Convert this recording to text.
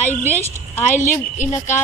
I wished I lived in a